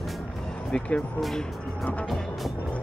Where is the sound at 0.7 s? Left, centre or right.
Left.